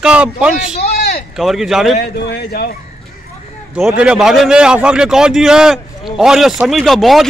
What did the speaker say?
का पंच कवर की जानिब, दो के लिए भागेंगे। आफाक ने कॉल दी है और ये समीर का बहुत।